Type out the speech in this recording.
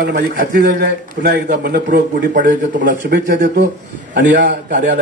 माझी खात्री झाली आहे. पुन्हा एकदा मनपूर्वक गुढीपाडव्याच्या तुम्हाला शुभेच्छा देतो आणि या कार्याला.